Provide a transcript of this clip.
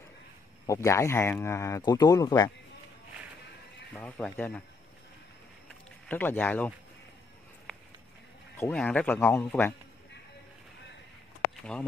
Một dải hàng củ chuối luôn các bạn. Đó các bạn xem nè. Rất là dài luôn. Củ này ăn rất là ngon luôn các bạn. Đó.